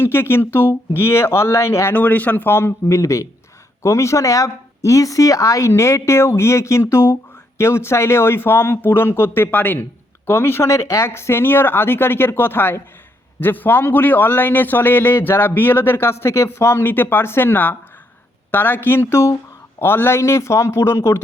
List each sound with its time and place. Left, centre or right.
0.0 s a man's voice: left
1.9 s a man's voice: left
2.8 s a man's voice: left